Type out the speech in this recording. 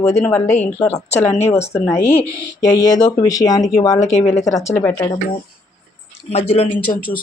వదిన వల్లే ఇంట్లో రచ్చలన్నీ వస్తున్నాయి. ఏదో ఒక విషయానికి వాళ్ళకి వీళ్ళకి రచ్చలు పెట్టడము, మధ్యలో నించొని.